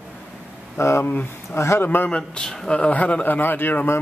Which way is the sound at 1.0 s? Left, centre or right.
Left.